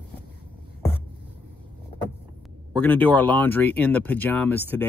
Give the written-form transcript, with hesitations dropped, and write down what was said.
We're gonna do our laundry in the pajamas today.